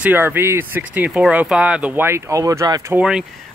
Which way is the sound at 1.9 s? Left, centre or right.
Right.